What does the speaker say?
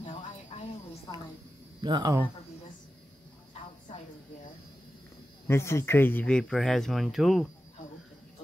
No, I always thought I'd Uh-oh. never be this outsider here. Mrs. Crazy Vapor has one too. Hope.